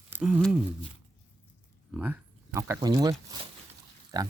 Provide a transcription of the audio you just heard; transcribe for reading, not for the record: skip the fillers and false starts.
มา เอากัดไปอยู่เว้ย ตาม